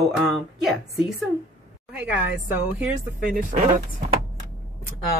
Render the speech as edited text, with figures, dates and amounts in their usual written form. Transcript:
Yeah, see you soon. Hey guys, so here's the finished look.